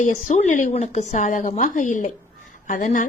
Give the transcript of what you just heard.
சூழ்நிலை உனக்கு சாதகமாக இல்லை. அதனால்.